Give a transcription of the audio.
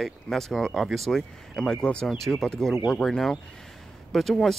Mask on, obviously, and my gloves on too. About to go to work right now. But I just want to